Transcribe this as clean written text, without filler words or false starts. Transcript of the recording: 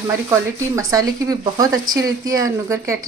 हमारी क्वालिटी मसाले की भी बहुत अच्छी रहती है। नुगर कैटरिंग।